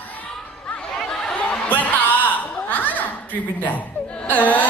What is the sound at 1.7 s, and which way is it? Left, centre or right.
Music, left.